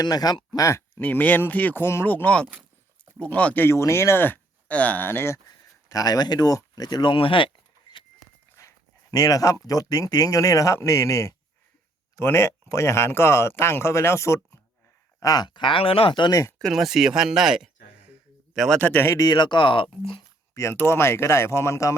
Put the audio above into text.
นะครับ มา นี่เมนที่คุมลูกนอก ลูกนอกจะอยู่นี้นะ เออนี่ ถ่ายไว้ให้ดูเดี๋ยวจะลงไว้ให้ นี่แหละครับหยดติ๋งติ๋งอยู่นี่แหละครับ นี่นี่ ตัวนี้พ่อใหญ่หานก็ตั้งเข้าไปแล้วสุด ค้างแล้วเนาะตัวนี้ขึ้นมา4,000ได้ แต่ว่าถ้าจะให้ดีแล้วก็ เปลี่ยนตัวใหม่ก็ได้เพราะมันก็